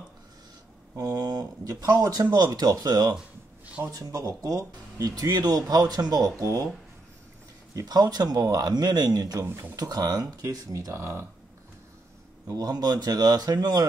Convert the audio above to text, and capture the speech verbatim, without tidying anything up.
어, 이제 power chamber가 밑에 없어요. power chamber가 없고, 이 뒤에도 power chamber가 없고, 이 power chamber가 앞면에 있는 좀 독특한 케이스입니다. 요거 한번 제가 설명을.